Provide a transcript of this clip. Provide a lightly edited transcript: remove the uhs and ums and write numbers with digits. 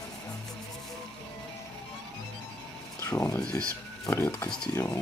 Что у нас здесь по редкости, я вам